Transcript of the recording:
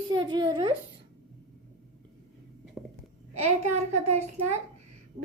Sürüyoruz. Evet arkadaşlar.